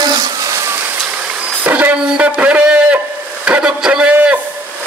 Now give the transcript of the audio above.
부정부패로 가득 차고.